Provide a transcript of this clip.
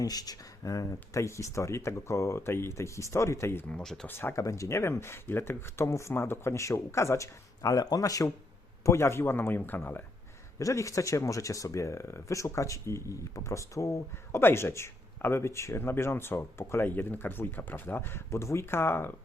Tej historii, tej historii, tej może to saga będzie, nie wiem, ile tych tomów ma dokładnie się ukazać, ale ona się pojawiła na moim kanale. Jeżeli chcecie, możecie sobie wyszukać i po prostu obejrzeć, aby być na bieżąco po kolei jedynka, dwójka, prawda? Bo dwójka.